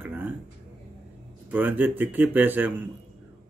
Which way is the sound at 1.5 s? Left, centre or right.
Centre.